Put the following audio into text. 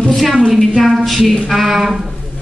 Possiamo limitarci a